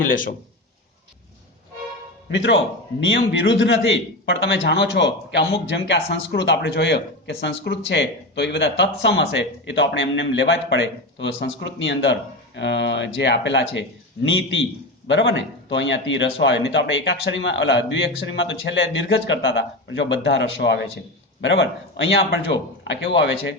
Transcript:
લેશો. મિત્રો, નિયમ વિરુદ્ધ નથી, પણ તમે જાણો છો કે અમુક, જેમ કે આ સંસ્કૃત આપણે જોઈએ કે સંસ્કૃત છે તો એ બધા તત્સમ હશે, એ તો આપણે એમને એમ લેવા જ પડે. તો સંસ્કૃતની અંદર જે આપેલા છે નીતિ, બરાબર ને? તો અહીંયા તી રસો આવે, નહીં તો આપણે એકાક્ષરીમાં, ઓલા દ્વિઅક્ષરીમાં તો છેલ્લે દીર્ઘ જ કરતા હતા, પણ જો બધા રસો આવે છે, બરાબર? અહીંયા પણ જો આ કેવું આવે છે?